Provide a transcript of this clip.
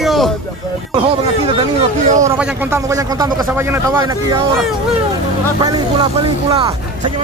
El joven aquí detenido aquí ahora, vayan contando que se vayan esta vaina aquí ahora. Película, película. Señor.